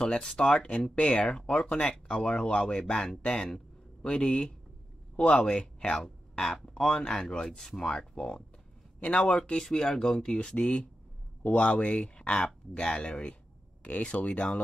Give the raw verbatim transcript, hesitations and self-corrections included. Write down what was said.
So let's start and pair or connect our Huawei Band ten with the Huawei Health app on Android smartphone. In our case, we are going to use the Huawei App Gallery. Okay, so we download.